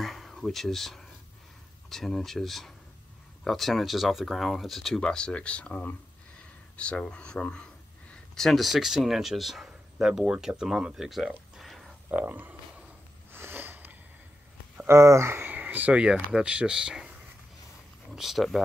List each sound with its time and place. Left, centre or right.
0.0 s a sound: centre
1.9 s speech: centre
11.5 s a sound: centre
12.1 s speech: right
13.3 s sniff: right
14.9 s speech: right
15.5 s speech: right
18.1 s speech: centre